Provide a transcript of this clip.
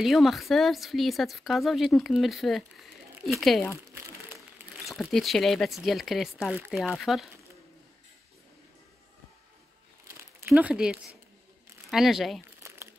اليوم خسرت فليسات في كازا وجيت نكمل في ايكيا. تقديت شي لعيبات ديال الكريستال الطيافر. شنو خديت؟ أنا جاية.